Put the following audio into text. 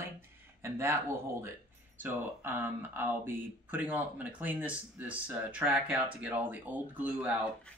And that will hold it. So I'll be putting all, I'm going to clean this track out to get all the old glue out.